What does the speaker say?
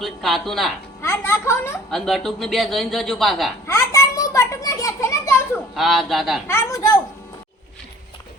ખાતું ના. હા, ના ખાઉં ને. અને બટુક ને બે જઈને જજો પાછા. હા, તાર હું બટુકના ઘેર થઈને જ જાઉં છું. હા, દાદા. હા, હું જાઉં.